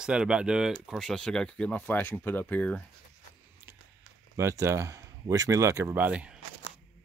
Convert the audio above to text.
That about do it. Of course, I still got to get my flashing put up here. But wish me luck, everybody.